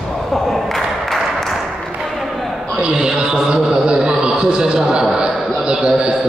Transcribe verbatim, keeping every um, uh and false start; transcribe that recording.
No i jedenasta minuta gry, mamy trzecią bramkę dla B K S-u.